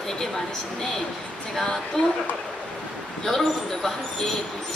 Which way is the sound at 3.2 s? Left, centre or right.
Centre.